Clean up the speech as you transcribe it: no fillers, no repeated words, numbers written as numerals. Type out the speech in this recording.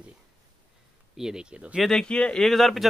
ये देखिए दोस्तों, ये देखिए 1075।